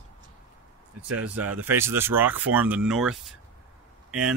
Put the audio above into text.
It says the face of this rock formed the north end.